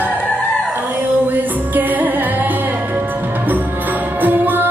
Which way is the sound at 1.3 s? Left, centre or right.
Right.